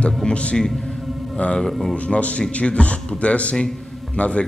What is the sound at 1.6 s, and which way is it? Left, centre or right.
Speech, centre.